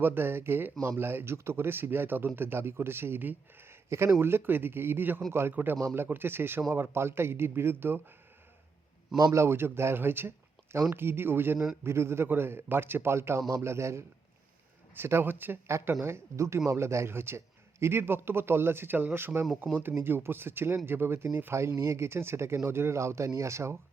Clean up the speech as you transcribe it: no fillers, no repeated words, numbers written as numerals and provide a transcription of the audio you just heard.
বন্দ্যোপাধ্যায়কে মামলায় যুক্ত করে সিবিআই তদন্তের দাবি করেছে ইডি। এখানে উল্লেখ্য, এদিকে ইডি যখন হাইকোর্টে মামলা করছে সেই সময় আবার পাল্টা ইডির বিরুদ্ধে মামলা অভিযোগ দায়ের হয়েছে। এমনকি ইডি অভিযানের বিরোধিতা করে বাড়ছে পাল্টা মামলা দায়ের, সেটাও হচ্ছে একটা নয়, দুটি মামলা দায়ের হয়েছে। ইডির বক্তব্য, তল্লাশি চালানোর সময় মুখ্যমন্ত্রী নিজে উপস্থিত ছিলেন, যেভাবে তিনি ফাইল নিয়ে গিয়েছেন সেটাকে নজরের আওতায় নিয়ে আসা হোক।